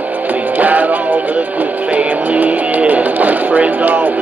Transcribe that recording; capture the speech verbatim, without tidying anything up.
We got all the good family and good friends all.